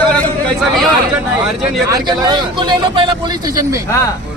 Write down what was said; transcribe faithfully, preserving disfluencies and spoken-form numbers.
कैसा भी urgent urgent ये करके लगा. इनको ले लो पहला पुलिस स्टेशन में.